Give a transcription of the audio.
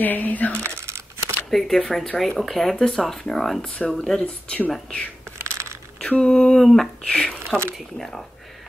Big difference, right? Okay, I have the softener on, so that is too much. Too much. I'll be taking that off.